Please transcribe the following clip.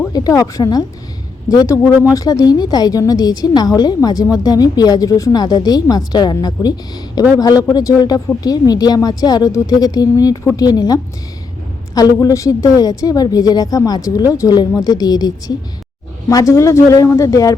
এটা অপশনাল, যেহেতু গুঁড়ো মশলা দিইনি তাই জন্য দিয়েছি, না হলে মাঝে মধ্যে আমি পেঁয়াজ রসুন আদা দিয়েই মাছটা রান্না করি। এবার ভালো করে ঝোলটা ফুটিয়ে মিডিয়াম আঁচে আরও 2 থেকে 3 মিনিট ফুটিয়ে নিলাম। আলুগুলো সিদ্ধ হয়ে গেছে। এবার ভেজে রাখা মাছগুলো ঝোলের মধ্যে দিয়ে দিচ্ছি। মাছগুলো ঝোলের মধ্যে দেওয়ার